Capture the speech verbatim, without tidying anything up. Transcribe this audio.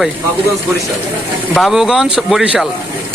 Babuganj Barishal. Babuganj Barishal.